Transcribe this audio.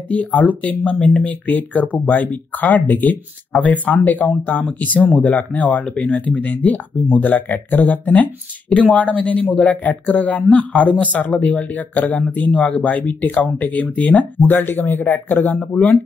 ඇති අලුතෙන්ම මෙන්න මේ ක්‍රියේට් කරපු Bybit card එකේ අපේ ෆන්ඩ් account තාම කිසිම මුදලක් නැහැ. ඔයාලට පේනවා ඇති මෙතනදී අපි මුදලක් ඇඩ් කරගත්තේ නැහැ. ඉතින් ඔයාලට මෙතනදී මුදලක් ඇඩ් කරගන්න හරිම සරල දේවල් ටිකක් කරගන්න තියෙනවා. ඔයාගේ Bybit account එකේම තියෙන මුදල් ටික මේකට ඇඩ් කරගන්න පුළුවන්.